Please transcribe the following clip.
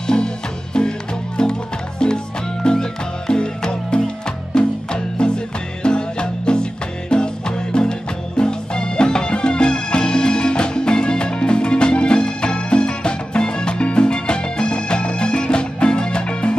Canción que ronda por las esquinas del callejón. Almas en pena, llantos y penas, fuego en el corazón.